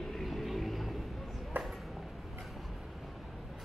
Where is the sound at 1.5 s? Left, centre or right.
Right.